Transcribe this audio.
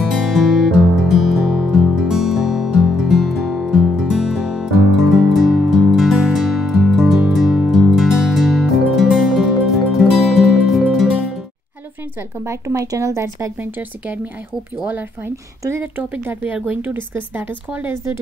Hello friends, welcome back to my channel, that's Backbenchers Academy. I hope you all are fine. Today the topic that we are going to discuss, that is called as the